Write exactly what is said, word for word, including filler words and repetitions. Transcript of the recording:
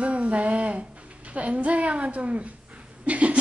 모르는데 또 엔젤 양은 좀.